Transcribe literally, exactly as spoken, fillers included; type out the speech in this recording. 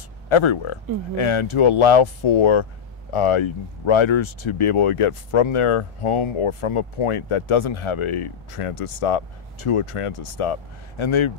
Everywhere, Mm-hmm. and to allow for uh, riders to be able to get from their home or from a point that doesn't have a transit stop to a transit stop. And they